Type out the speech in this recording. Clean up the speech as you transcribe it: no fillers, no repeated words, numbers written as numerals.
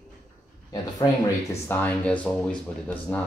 Yeah, the frame rate is dying as always, but it does not